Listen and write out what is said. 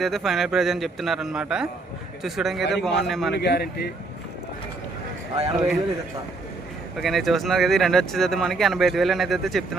అయితే final price అని చెప్తున్నారు అనమాట. చూసుకోవడానికి అయితే బాగున్నాయి మనకి. గ్యారంటీ. 85,000 తెస్తా. ఓకే, నేను చూస్తున్నారు కదా, ఈ రెండు వచ్చేది అయితే మనకి 85,000 అనేది అయితే చెప్తున్నారు.